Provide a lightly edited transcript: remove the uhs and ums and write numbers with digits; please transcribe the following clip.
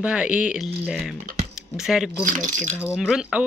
بقى إيه بسعر الجملة وكده. هو مرون.